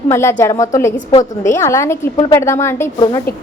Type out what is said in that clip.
మళ్ళీ ఆ జడ మొత్తం లెగిసిపోతుంది. అలానే క్లిప్పులు పెడదామా అంటే ఇప్పుడున్న టిక్.